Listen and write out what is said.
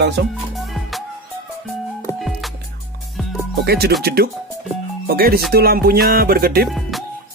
Langsung. Oke, jeduk-jeduk. Oke, di situ lampunya berkedip.